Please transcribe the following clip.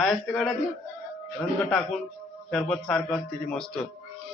काय असते का ते रंग टाकून सरबत सारखं असते ते मस्त.